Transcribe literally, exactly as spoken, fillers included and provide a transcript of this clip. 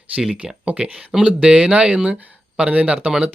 ശീലിക്കുക. Okay, നമ്മൾ ദേന എന്ന് പറഞ്ഞതിന്റെ അർത്ഥമാണ്.